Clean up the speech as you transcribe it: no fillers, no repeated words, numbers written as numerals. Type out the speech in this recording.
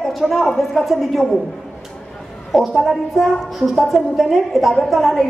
Pertsona ordezkatzen ditugu. Ostalaritza sustatzen dutenek eta bertan lan.